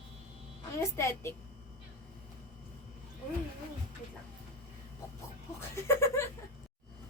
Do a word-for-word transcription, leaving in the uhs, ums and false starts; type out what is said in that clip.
Ang aesthetic. Uy, uy, wait lang.